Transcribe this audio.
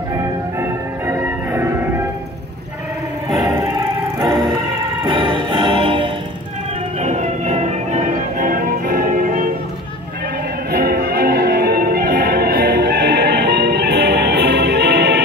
(no speech)